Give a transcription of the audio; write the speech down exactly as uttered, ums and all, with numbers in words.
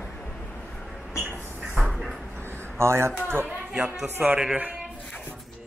あー、やっとやっと座れる。